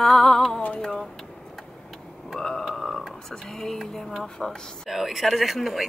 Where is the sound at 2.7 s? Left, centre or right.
Centre.